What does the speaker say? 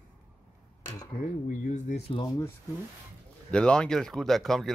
Okay, we use this longer screw. The longer screw that comes in.